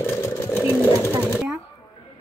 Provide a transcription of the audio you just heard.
3 बार का है।